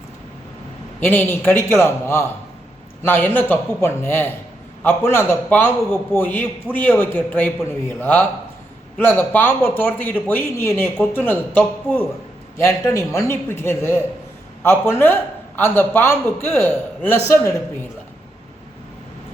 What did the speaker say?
என்னை நீ கடிக்கலாமா, நான் என்ன தப்பு பண்ணேன் அப்படின்னு அந்த பாம்புக்கு போய் புரிய வைக்க ட்ரை பண்ணுவீங்களா? இல்லை அந்த பாம்பை துரத்திக்கிட்டு போய் நீ என்னை கொத்துனது தப்பு, என்கிட்ட நீ மன்னிப்பு கேளு அப்படின்னு அந்த பாம்புக்கு லெசன் எடுப்பீங்களா?